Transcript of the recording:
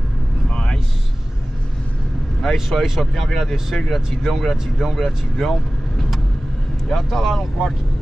Mas é isso aí, só tenho a agradecer, gratidão, gratidão, gratidão. E ela tá lá no quarto.